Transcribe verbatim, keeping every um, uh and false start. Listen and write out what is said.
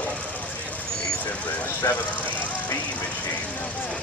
He's in the seventeen B machine.